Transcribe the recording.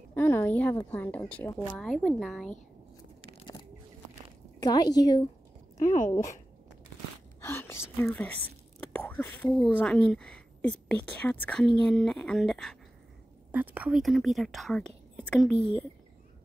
Oh no, you have a plan, don't you? Why wouldn't I? Got you. Ow. Oh, I'm just nervous. The poor fools. I mean, this big cat's coming in, and that's probably gonna be their target. It's gonna be